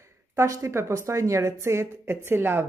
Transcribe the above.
Tashti pe postoj një recetë e cila.